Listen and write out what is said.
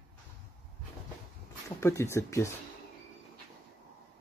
Fort petite cette pièce.